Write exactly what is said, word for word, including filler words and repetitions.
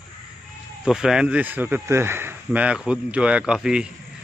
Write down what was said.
तो फ्रेंड्स, इस वक्त मैं ख़ुद जो है काफ़ी।